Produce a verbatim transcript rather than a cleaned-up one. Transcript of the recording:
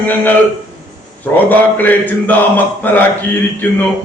പ്രസംഗങ്ങൾ ശ്രോതാക്കളെ ചിന്താമഗ്നരാക്കിയിരിക്കുന്നു.